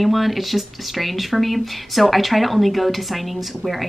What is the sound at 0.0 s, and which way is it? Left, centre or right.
Speech, centre.